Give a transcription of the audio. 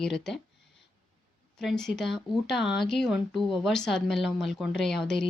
ಇರುತ್ತೆ. ಫ್ರೆಂಡ್ಸ್, ಇದು ಊಟ ಆಗಿ ಒಂದು 2 ಅವರ್ಸ್ ಆದಮೇಲೆ ನಾವು ಮಲ್ಕೊಂಡ್ರೆ ಯಾವುದೇ ರೀತಿ.